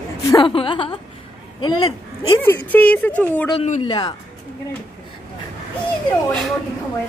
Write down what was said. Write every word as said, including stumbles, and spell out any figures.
ഇല്ല, ഈ ചീസ് ചൂടൊന്നുമില്ല.